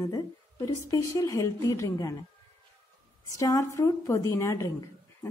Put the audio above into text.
ഒരു special healthy ഡ്രിങ്കാണ്, star fruit പുതിന drink.